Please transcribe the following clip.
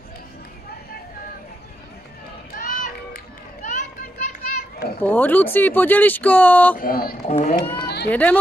Pojď, Luci, pojď, Eliško. Jedeme.